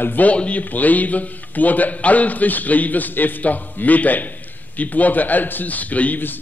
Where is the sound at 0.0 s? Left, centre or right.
Left.